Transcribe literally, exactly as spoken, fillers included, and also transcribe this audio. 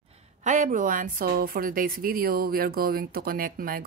Hi everyone! So for today's video, we are going to connect my